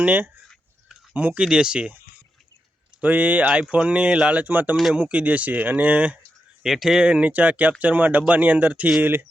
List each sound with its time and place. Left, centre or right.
0.0 s speech: right
1.4 s speech: centre
3.0 s speech: right
4.9 s speech: right
6.6 s speech: centre
7.0 s speech: right